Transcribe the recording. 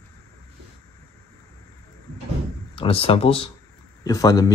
On its temples, you'll find the